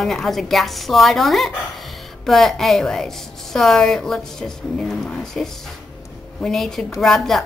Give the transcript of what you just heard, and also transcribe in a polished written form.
It has a ghast slide on it. But anyways, so let's just minimize this. We need to grab that.